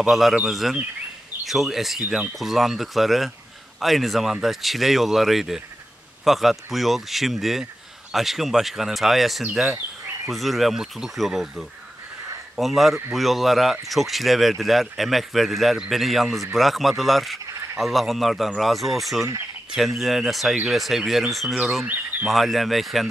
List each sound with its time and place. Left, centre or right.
0.0 s speech: centre
21.8 s speech: right
22.2 s speech: centre